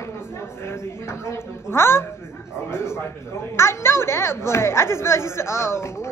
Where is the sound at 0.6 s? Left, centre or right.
Left.